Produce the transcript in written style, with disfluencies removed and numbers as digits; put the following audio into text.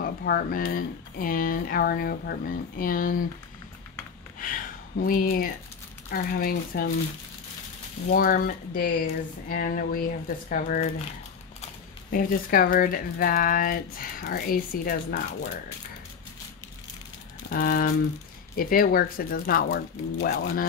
Apartment and our new apartment, and we are having some warm days, and we have discovered that our AC does not work. If it works, it does not work well enough.